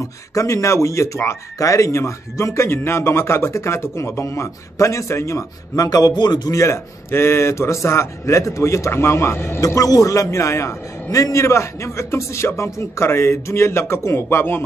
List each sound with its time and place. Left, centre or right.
0.0 s speech: left
5.9 s a man's voice: left
6.5 s a man's voice: left
9.6 s speech: left